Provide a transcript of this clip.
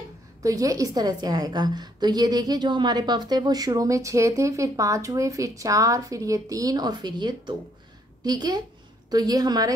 तो ये इस तरह से आएगा। तो ये देखिए जो हमारे पफ थे वो शुरू में 6 थे, फिर 5 हुए, फिर 4, फिर ये 3 और फिर ये 2, ठीक है। तो ये हमारा।